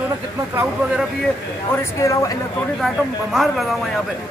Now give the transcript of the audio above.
ना कितना क्राउड वगैरह भी है और इसके अलावा इलेक्ट्रॉनिक आइटम बमार लगा हुआ है यहाँ पे।